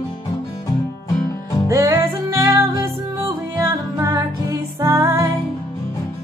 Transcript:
There's an Elvis movie on a marquee sign.